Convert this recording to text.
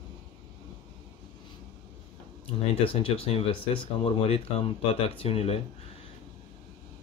Înainte să încep să investesc, am urmărit cam toate acțiunile.